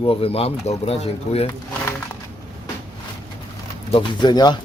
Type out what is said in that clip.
Głowy mam, dobra, dziękuję. Do widzenia.